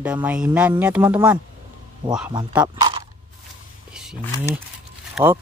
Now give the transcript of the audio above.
Ada mainannya teman-teman. Wah, mantap. Di sini.